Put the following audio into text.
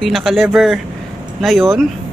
Pinaka-lever na yon.